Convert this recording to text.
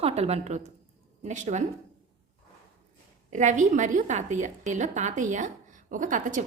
Hotel Bantroth. Next one, Ravi మరియు తాతయ్య. తాతయ్య ఒక కథ.